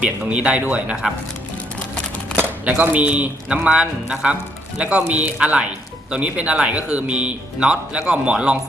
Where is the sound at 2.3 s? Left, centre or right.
Right.